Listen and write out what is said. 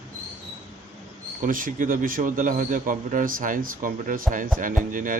কোনো স্বীকৃত বিশ্ববিদ্যালয় হইতে computer science and engineering.